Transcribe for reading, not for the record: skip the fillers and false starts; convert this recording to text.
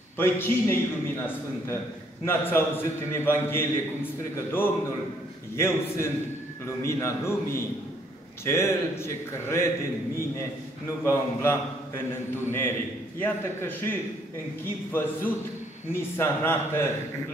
Păi cine-i Lumina Sfântă? N-ați auzit în Evanghelie cum strigă Domnul? Eu sunt lumina lumii. Cel ce crede în mine nu va umbla în întuneric. Iată că și în chip văzut ni se arată.